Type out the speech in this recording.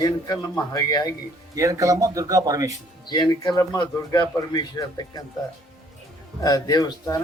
ಜೇನುಕಲ್ಲಮ್ಮ ಹಾಗೆ ಆಗಿ ಜೇನಕಲ್ಲಮ್ಮ ದುರ್ಗಾ ಪರಮೇಶ್ವರಿ. ಜೇನಕಲ್ಲಮ್ಮ ದುರ್ಗಾ ಪರಮೇಶ್ವರಿ ಅಂತಕ್ಕಂಥ ದೇವಸ್ಥಾನ.